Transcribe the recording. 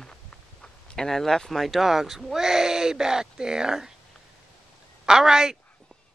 And I left my dogs way back there. All right.